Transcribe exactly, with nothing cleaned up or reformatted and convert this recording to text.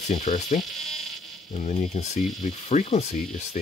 It's interesting. And then you can see the frequency is staying.